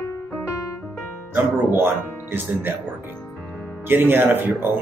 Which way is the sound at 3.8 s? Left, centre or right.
Right.